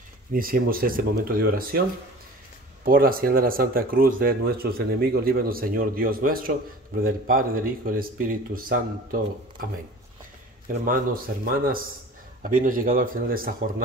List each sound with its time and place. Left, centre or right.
0.3 s speech: right
2.8 s speech: right
10.7 s speech: right